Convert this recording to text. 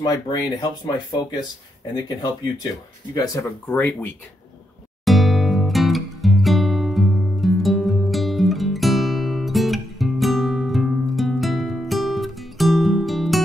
My brain, it helps my focus, and it can help you too. You guys have a great week.